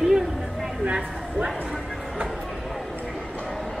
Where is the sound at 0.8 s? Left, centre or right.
Right.